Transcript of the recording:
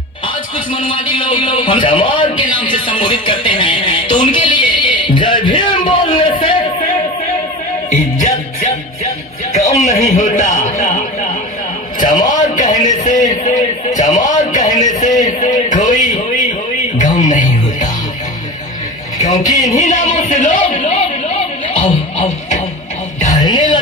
आज कुछ मनुवादी लोग हम चमार के नाम से संबोधित करते हैं, तो उनके लिए जय भीम बोलने से इज्जत कम नहीं होता, चमार कहने से कोई गम नहीं होता, क्योंकि इन्हीं नामों से लोग डरने।